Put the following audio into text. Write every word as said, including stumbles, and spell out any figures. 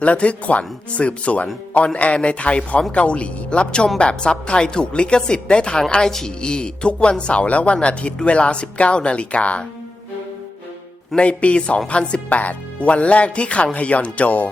ระทึกขวัญ สืบสวน on air ในไทยพร้อมเกาหลี รับชมแบบซับไทยถูกลิขสิทธิ์ได้ทางไอฉีอีทุกวันเสาร์และวันอาทิตย์เวลา สิบเก้า นาฬิกา ในปี สองพันสิบแปด วันแรกที่คังฮยอนโจ